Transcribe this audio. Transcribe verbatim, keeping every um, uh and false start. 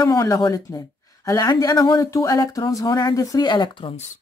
جمعهم لهول الاثنين. هلا عندي أنا هون اتنين electrons، هون عندي ثلاثة electrons.